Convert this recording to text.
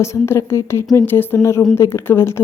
వసుంధరకి treatment చేస్తున్న room దగ్గరికి వెళ్తుంది.